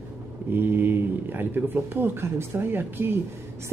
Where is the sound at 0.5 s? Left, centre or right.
Right.